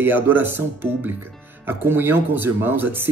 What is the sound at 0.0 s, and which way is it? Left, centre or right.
Speech, right.